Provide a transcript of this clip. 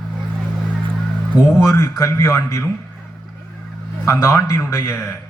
ஒவ்வொரு கல்வி ஆண்டிலும் அந்த ஆண்டினுடைய